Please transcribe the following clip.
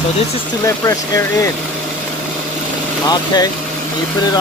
So this is to let fresh air in. Okay, and you put it